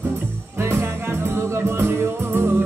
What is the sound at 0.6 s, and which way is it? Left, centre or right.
Music, right.